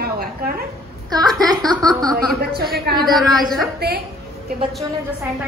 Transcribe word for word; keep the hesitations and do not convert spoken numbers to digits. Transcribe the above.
हुआ है? कहाँ है? कहाँ है? तो ये बच्चों के काम आप इधर आ जाओ। देख सकते हैं कि बच्चों ने जो सेंटा।